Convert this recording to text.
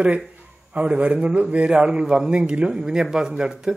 അവിടെ വരുന്നുള്ളൂ. വേറെ ആളുകൾ വന്നെങ്കിലും ഇബ്നു അബ്ബാസിന്റെ അടുത്ത്.